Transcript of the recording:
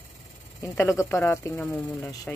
Yun talaga parating namumula siya.